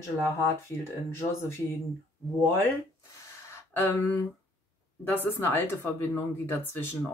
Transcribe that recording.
Angela Hartfield und Josephine Wall. Das ist eine alte Verbindung, die da zwischen